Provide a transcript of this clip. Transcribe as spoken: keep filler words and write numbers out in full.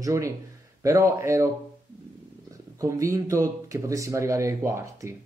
Ragioni, però ero convinto che potessimo arrivare ai quarti.